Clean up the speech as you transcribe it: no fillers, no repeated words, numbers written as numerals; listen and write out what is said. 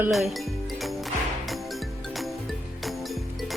เลย